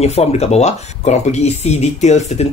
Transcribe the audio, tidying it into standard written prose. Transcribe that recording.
Form dekat bawah. Korang pergi isi details tertentu.